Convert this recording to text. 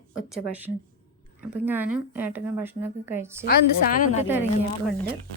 ഉച്ചഭക്ഷണം. അപ്പം ഞാനും ഏട്ടനും ഭക്ഷണമൊക്കെ കഴിച്ച് അതെന്ത് സാധനം? മുറ്റത്തിറങ്ങിയപ്പോൾ ഉണ്ട്.